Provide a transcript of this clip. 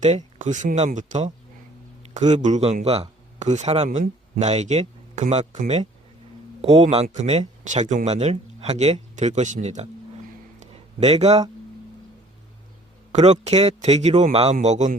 때 그 순간부터 그 물건과 그 사람은 나에게 그만큼의 고만큼의 작용만을 하게 될 것입니다. 내가 그렇게 되기로 마음 먹은